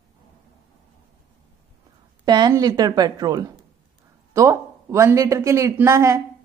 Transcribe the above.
10 litre petrol. तो 1 litre के लिए इतना है।